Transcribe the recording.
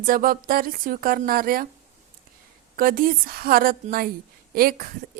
जबाबदारी स्वीकारणारा कधीच हारत नाही. एक.